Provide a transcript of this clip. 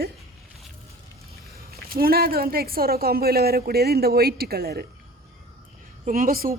மூணாவது வந்து எக்ஸோரா காம்போயில் வரக்கூடியது இந்த ஒயிட் கலரு. ரொம்ப.